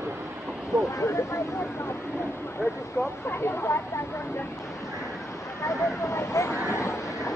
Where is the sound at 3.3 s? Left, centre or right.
Left.